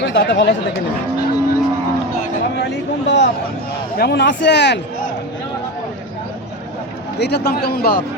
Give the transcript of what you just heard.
দাঁতে ভালো আছে, দেখে নেবেন। আসসালামু আলাইকুম বাপ, কেমন আছেন? এইটার দাম কেমন বাপ?